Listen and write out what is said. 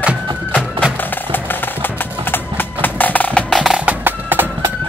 (no speech)